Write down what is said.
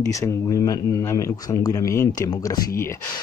Sanguinamenti, emografie.